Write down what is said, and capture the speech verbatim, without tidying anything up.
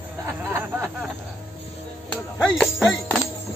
Hey, hey.